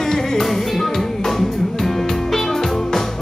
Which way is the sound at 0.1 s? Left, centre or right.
Centre.